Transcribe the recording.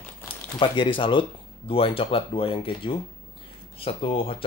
4 Gery Saluut, 2 yang coklat, 2 yang keju, 1 hot.